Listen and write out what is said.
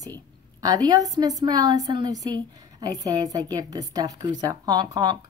Adios, Miss Morales and Lucy, I say as I give the stuffed goose a honk honk.